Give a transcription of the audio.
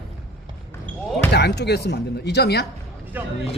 골대 안쪽에 있으면 안 된다. 2점이야?